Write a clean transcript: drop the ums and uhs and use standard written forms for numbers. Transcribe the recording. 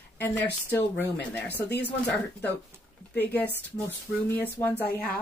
And there's still room in there. So these ones are the biggest, most roomiest ones I have.